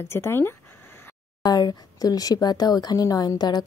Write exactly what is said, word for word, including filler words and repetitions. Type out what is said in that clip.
লাগছে, তাই না? আর তুলসী পাতা, ওইখানে নয়নতারা।